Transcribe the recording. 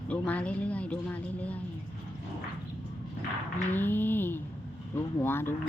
ดูมาเรื่อยๆ ดูมาเรื่อยๆ นี่ ดูหัว ดูหั